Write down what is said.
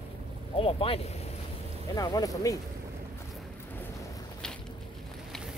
I'm gonna find it. They're not running from me.